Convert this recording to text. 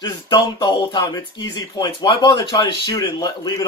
Just dunk the whole time. It's easy points. Why bother trying to shoot and leave it